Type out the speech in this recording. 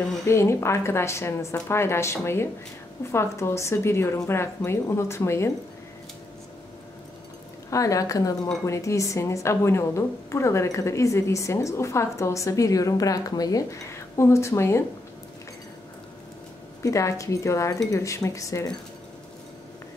Beğenip arkadaşlarınızla paylaşmayı, ufak da olsa bir yorum bırakmayı unutmayın. Hala kanalıma abone değilseniz abone olup buralara kadar izlediyseniz ufak da olsa bir yorum bırakmayı unutmayın. Bir dahaki videolarda görüşmek üzere.